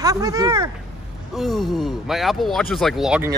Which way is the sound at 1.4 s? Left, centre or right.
Centre.